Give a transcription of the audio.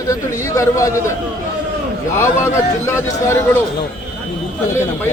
ಅಂತೇಳಿ ಈಗ ಅರಿವಾಗಿದೆ. ಯಾವಾಗ ಜಿಲ್ಲಾಧಿಕಾರಿಗಳು ಅಲ್ಲಿ.